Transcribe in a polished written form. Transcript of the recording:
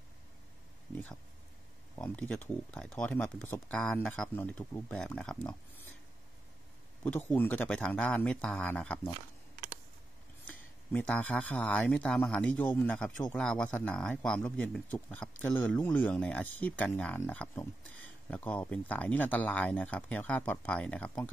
นี่ครับ พร้อมที่จะถูกถ่ายทอดให้มาเป็นประสบการณ์นะครับเนาะในทุกรูปแบบนะครับเนาะ พุทธคุณก็จะไปทางด้านเมตตานะครับเนาะ เมตตาค้าขายเมตตามหานิยมนะครับโชคลาภวาสนาให้ความร่มเย็นเป็นสุขนะครับเจริญรุ่งเรืองในอาชีพการงานนะครับผม แล้วก็เป็นสายนิรันตรายนะครับแคล้วคลาดปลอดภัยนะครับป้องกัน